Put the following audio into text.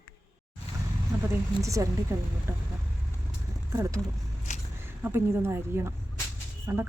അപ്പോൾ ദേ ഇഞ്ചി ചിരണ്ടി കഴിഞ്ഞു കേട്ടോ. അത്ര എടുത്തോളൂ. അപ്പോൾ ഇനി ഇതൊന്ന് അരിയണം. കണ്ട.